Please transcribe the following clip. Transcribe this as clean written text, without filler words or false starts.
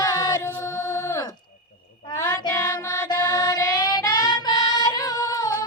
हात्यामदरे डमरू.